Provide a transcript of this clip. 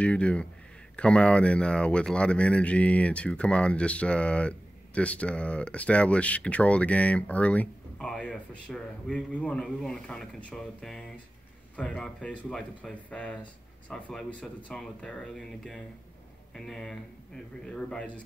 You to come out and with a lot of energy and to come out and just establish control of the game early. Oh yeah, for sure. We wanna kind of control things, play at our pace. We like to play fast, so I feel like we set the tone with that early in the game, and then everybody just.